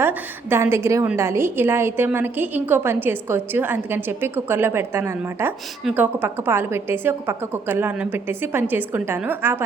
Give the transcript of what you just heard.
దాని దగ్గరే ఉండాలి. ఇలా అయితే మనకి ఇంకో పని చేసుకోవచ్చు. అందుకని చెప్పి కుక్కర్లో పెడతాను అనమాట. ఇంకా ఒక పక్క పాలు పెట్టేసి ఒక పక్క కుక్కర్లో అన్నం పెట్టేసి పని చేసుకుంటాను. ఆ పని.